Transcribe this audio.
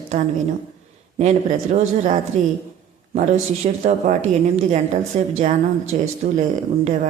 చెప్తాను విను. నేను ప్రతిరోజు రాత్రి మరో శిష్యుడితో పాటు 8 గంటల సేపు ధ్యానం చేస్తూ ఉండేవాడిని.